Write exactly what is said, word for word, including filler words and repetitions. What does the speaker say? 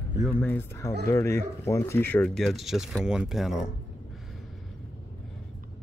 You're amazed how dirty one t-shirt gets just from one panel.